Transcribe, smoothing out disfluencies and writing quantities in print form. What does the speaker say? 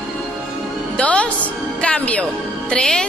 2, cambio. 3.